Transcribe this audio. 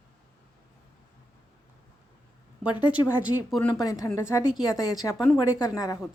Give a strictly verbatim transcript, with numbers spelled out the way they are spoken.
बटाट्याची भाजी पूर्णपणे थंड झाली की आता याचे आपण वडे करणार आहोत.